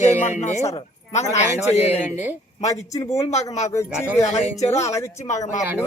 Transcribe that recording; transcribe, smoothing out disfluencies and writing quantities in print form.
చేయమంటున్నాం sir. మాకు న్యాయం చేయాలండి. మాకు ఇచ్చిన భూములు మాకు ఇచ్చి ఎలా ఇచ్చారో అలాగే ఇచ్చి మాకు మా భూములు.